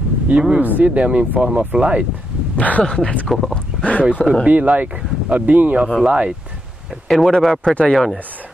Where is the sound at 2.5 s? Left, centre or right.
Left.